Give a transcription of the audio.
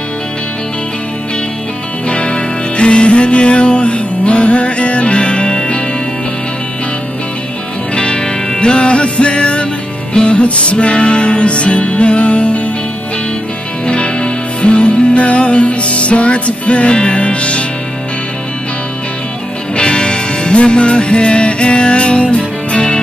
And you were in it. Nothing but smiles and love. From the start to finish, you're in my head.